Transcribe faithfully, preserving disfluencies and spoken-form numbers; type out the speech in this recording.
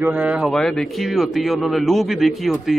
जो है हवाएं देखी हुई होती है, उन्होंने लू भी देखी होती।